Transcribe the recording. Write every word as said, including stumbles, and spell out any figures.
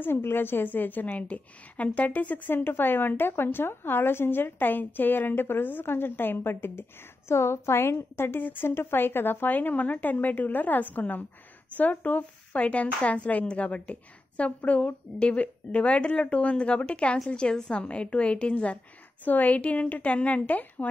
సింపుల్గా చేసేయచ్చు ninety. And thirty six into five అంటే కొంచెం ఆలోచించి టైం చేయాలంటే ప్రాసెస్ కొంచెం టైం పట్టిద్ది. So five thirty six into five కదా, ఫైవ్ని మనం టెన్ బై టూలో రాసుకున్నాం. So two five times cancel అయింది కాబట్టి, సో ఇప్పుడు డివి డివైడర్లో టూ ఉంది కాబట్టి క్యాన్సిల్ చేసేసాం, eight two eighteen sir. So eighteen into ten అంటే.